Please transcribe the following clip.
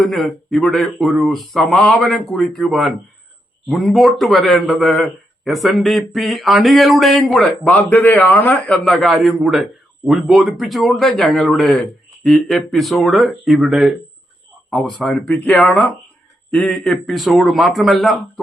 ഇവിടെ ഒരു സമാപനം കുറിക്കുവാൻ മുൻപോട്ട് വരേണ്ടത് SNDP അണികളുടെയും കൂടെ ബാധ്യതയാണ് എന്ന കാര്യം കൂടെ ഉത്ബോധിപ്പിച്ചുകൊണ്ട് ഞങ്ങളുടെ ഈ എപ്പിസോഡ് ഇവിടെ അവസാനിപ്പിക്കുകയാണ്. ഈ എപ്പിസോഡ് മാത്രമല്ല,